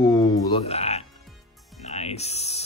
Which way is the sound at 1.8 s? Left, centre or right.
Centre.